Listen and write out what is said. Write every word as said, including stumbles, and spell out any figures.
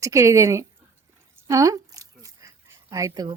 ಕೇಳಿದ್ದೇನೆ. ಹಾಂ, ಆಯ್ತು.